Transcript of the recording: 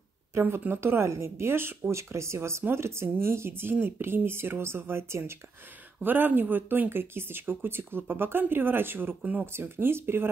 Прям вот натуральный беж, очень красиво смотрится, ни единой примеси розового оттеночка. Выравниваю тоненькой кисточкой кутикулу по бокам, переворачиваю руку ногтем вниз, переворачиваю.